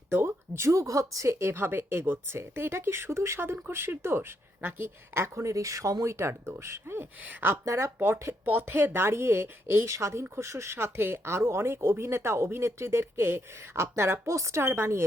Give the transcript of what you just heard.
তো যুগ হচ্ছে এভাবে এগোচ্ছে। তো এটা কি শুধু সাধন খসরুর দোষ, নাকি এখনের এই সময়টার দোষ? হ্যাঁ, আপনারা পথে পথে দাঁড়িয়ে এই স্বাধীন খসরুর সাথে আরও অনেক অভিনেতা অভিনেত্রীদেরকে আপনারা পোস্টার বানিয়ে